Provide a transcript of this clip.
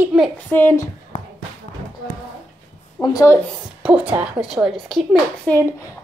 Keep mixing until it's putty, literally. Just keep mixing.